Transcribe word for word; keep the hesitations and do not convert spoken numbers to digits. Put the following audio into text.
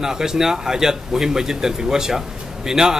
ناقشنا حاجات مهمة جدا في الورشة بناء.